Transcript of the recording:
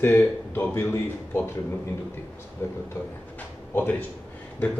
Dobili potrebnu induktivnost. Dakle, to je određeno. Dakle,